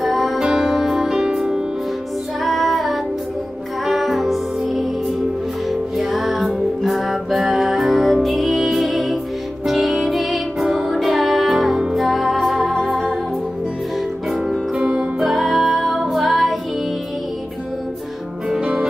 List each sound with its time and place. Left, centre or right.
0.0 s music: centre
2.4 s music: centre
15.1 s music: centre
18.6 s music: right